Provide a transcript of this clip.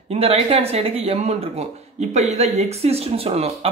இந்த right hand சைடுக்கு எம்னு இருக்கும். இப்போ இதை எக்ஸிஸ்ட்னு சொல்லணும்.